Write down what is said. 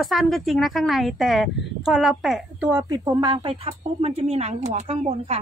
สั้นก็จริงนะข้างในแต่พอเราแปะตัวปิดผมบางไปทับปุ๊บมันจะมีหนังหัวข้างบนค่ะ